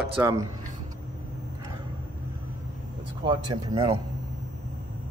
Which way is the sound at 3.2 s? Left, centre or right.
Centre.